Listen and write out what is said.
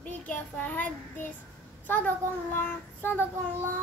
فحدث. صدق الله. صدق الله.